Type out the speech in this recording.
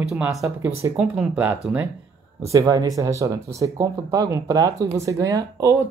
Muito massa, porque você compra um prato, né? Você vai nesse restaurante, você compra, paga um prato e você ganha outro.